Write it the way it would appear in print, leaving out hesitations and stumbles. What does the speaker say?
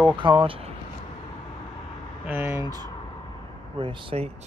Door card and rear seat.